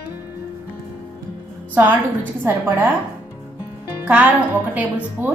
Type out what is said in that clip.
Salt రుచికి సరిపడా, కారం 1 టేబుల్ స్పూన్.